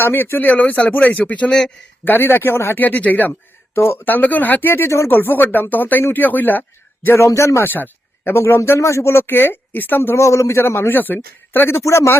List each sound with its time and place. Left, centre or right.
0.0 s a man's voice: left; by 1.7 s centre
2.0 s speech: left
3.8 s speech: left
11.8 s speech: left